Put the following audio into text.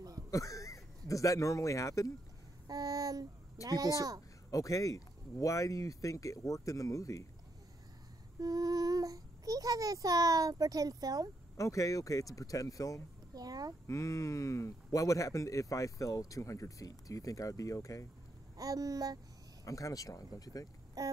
Does that normally happen? Not at all. Okay, why do you think it worked in the movie? Because it's a pretend film. Okay, it's a pretend film. Yeah. What would happen if I fell 200 feet? Do you think I would be okay? I'm kind of strong, don't you think?